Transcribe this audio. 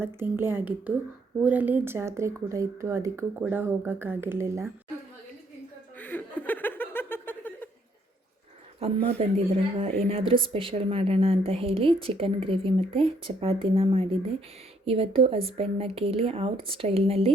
ತಿಂಗಳೇ ಆಗಿತ್ತು. ಊರಲ್ಲಿ ಜಾತ್ರೆ ಕೂಡ ಇತ್ತು, ಅದಕ್ಕೂ ಕೂಡ ಹೋಗೋಕ್ಕಾಗಿರಲಿಲ್ಲ. ಅಮ್ಮ ಬಂದಿದ್ರಲ್ವ, ಏನಾದರೂ ಸ್ಪೆಷಲ್ ಮಾಡೋಣ ಅಂತ ಹೇಳಿ ಚಿಕನ್ ಗ್ರೇವಿ ಮತ್ತು ಚಪಾತಿನ ಮಾಡಿದ್ದೆ. ಇವತ್ತು ಹಸ್ಬೆಂಡ್ನ ಕೇಳಿ ಅವ್ರ ಸ್ಟೈಲ್ನಲ್ಲಿ.